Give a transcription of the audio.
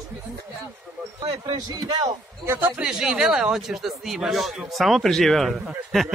To je preživeo. Jel to preživele hoćeš da snimaš? Samo preživele, da.